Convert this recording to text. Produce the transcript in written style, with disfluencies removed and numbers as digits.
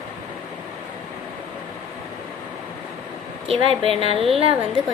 ஓகேவா? இப்போ நல்லா வந்து